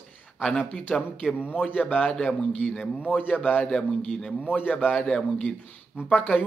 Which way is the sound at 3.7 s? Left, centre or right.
Centre.